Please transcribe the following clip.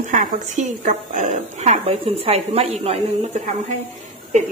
ฮากผักชีกับฮากใบขึ้นฉ่ายขึ้นมาอีกหน่อยนึง มันจะทำให้เป็ด